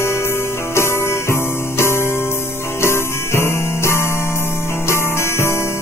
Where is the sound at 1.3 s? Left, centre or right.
Left.